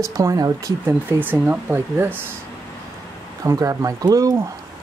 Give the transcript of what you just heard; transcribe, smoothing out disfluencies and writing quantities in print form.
This point I would keep them facing up like this. Come grab my glue.